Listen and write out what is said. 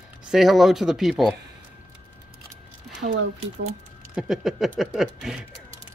Say hello to the people. Hello, people.